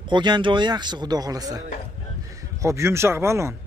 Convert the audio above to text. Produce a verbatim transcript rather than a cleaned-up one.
Qolgan joyi yaxshi, xudo xolasa. Xo'p, yumshoq balon.